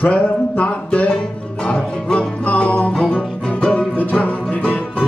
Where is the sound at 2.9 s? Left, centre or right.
Centre.